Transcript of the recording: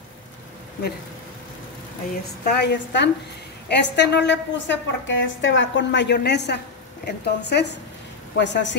Miren, ahí está, ahí están. Este no le puse porque este va con mayonesa. Entonces, pues así.